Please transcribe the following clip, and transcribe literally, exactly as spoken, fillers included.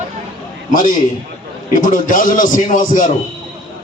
మరి ఇప్పుడు జాజుల శ్రీనివాస్ గారు.